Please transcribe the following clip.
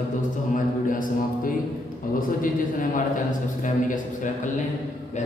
दोस्तों हमारी वीडियो यहाँ समाप्त हुई। और दोस्तों जिस जिसने हमारा चैनल सब्सक्राइब नहीं किया सब्सक्राइब कर लें।